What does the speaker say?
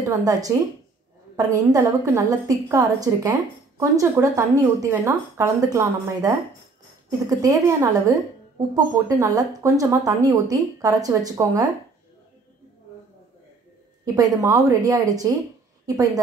வந்தாச்சு. பாருங்கள், இந்த அளவுக்கு நல்லா திக்காக அரைச்சிருக்கேன். கொஞ்சம் கூட தண்ணி ஊற்றி வேணால் கலந்துக்கலாம் நம்ம இதை. இதுக்கு தேவையான அளவு உப்பு போட்டு நல்லா கொஞ்சமாக தண்ணி ஊற்றி கரைச்சி வச்சுக்கோங்க. இப்போ இது மாவு ரெடி ஆயிடுச்சு. இப்போ இந்த